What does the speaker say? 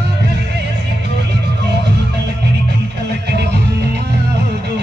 కలిపేసిపోయింది. గుంతలకిడి గుంతలకిడి గుమ్మ.